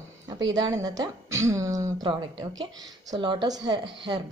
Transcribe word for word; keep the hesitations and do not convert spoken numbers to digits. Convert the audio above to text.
അപ്പോൾ ഇതാണ് ഇന്നത്തെ product. Okay, so Lotus.